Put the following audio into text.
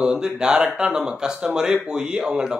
வந்து டைரக்டா நம்ம கஸ்டமரே போய் அவங்கள்ட்ட.